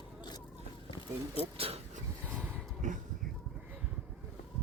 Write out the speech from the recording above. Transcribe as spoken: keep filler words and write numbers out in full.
Veldig godt.